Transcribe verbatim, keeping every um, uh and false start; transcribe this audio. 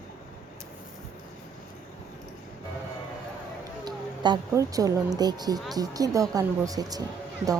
তারপর চলুন দেখি কি কি দোকান বসেছে।